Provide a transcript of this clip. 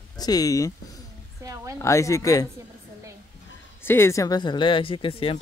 Sí. Sea bueno, sea ahí sí que malo, siempre se lee. Sí, siempre se lee, ahí sí que siempre.